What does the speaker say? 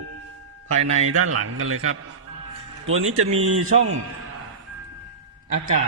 ภายในด้านหลังกันเลยครับ ตัวนี้จะมีช่อง อากาศ